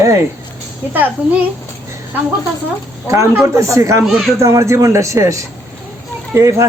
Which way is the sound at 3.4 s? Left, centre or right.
Right.